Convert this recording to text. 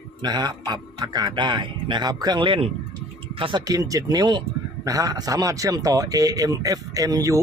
นะฮะปรับอากาศได้นะครับ เครื่องเล่น touch screen 7 นิ้วนะฮะสามารถเชื่อมต่อ AM FM.